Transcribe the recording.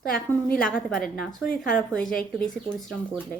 তো এখন উনি লাগাতে পারেন না, শরীর খারাপ হয়ে যায় একটু বেশি পরিশ্রম করলে।